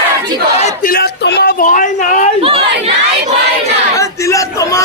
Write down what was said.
এই তিলোত্তমা ভয় নাই, এই তিলোত্তমা।